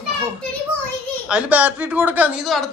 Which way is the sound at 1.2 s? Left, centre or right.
Centre.